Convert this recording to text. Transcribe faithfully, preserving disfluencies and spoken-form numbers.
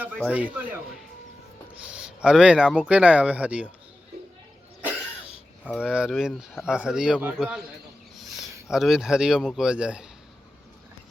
ભાઈ અરવિંદ, આ મૂકે ના હવે હરિયો. હવે અરવિંદ આ હરિયો મૂક, અરવિંદ હરિયો મૂકવા જાય.